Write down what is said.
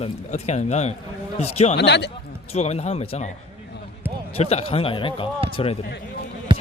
어떻게 하냐면 나는 이제 기억 안 나. 주호가 맨날 하는 말 있잖아. 절대 가는 거 아니라니까 저런 애들은.